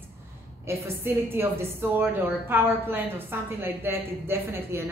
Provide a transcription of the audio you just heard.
A facility of the sort or a power plant or something like that is definitely an